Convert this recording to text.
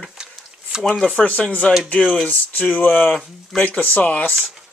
One of the first things I do is to make the sauce.